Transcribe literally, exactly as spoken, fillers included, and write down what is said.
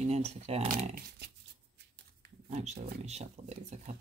In today. Actually, let me shuffle these a couple.